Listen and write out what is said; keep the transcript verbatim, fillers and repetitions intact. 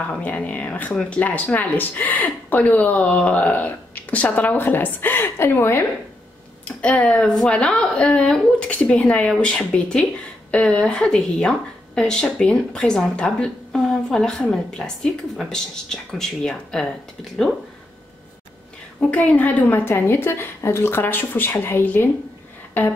يعني ما خممتلهاش، معليش قولوا شاطرة وخلاص. المهم آه voilà، آه وتكتبي هنايا واش حبيتي. آه هذه هي، آه شابين présentable، آه voilà، خير من البلاستيك باش نشجعكم شوية آه تبدلوا. وكاين هادو ماتانيت، هادو القرع، شوفوا شحال هايلين. آه.